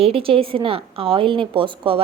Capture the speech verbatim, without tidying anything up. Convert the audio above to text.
వేడి చేసిన ఆయిల్ని పోసుకోవాలి.